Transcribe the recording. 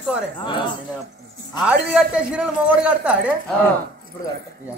ఆడిది కట్టే చీరలు మొగోడు కడతాడే. ఇప్పుడు కడతా.